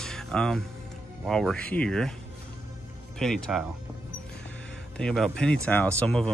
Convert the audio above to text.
While we're here, penny tile. Thing about penny tile, some of